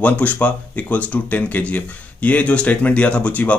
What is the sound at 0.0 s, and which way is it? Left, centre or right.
Speech, left.